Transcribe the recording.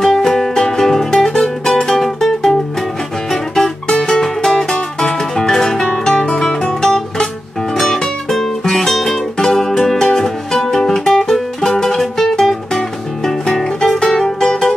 (no speech)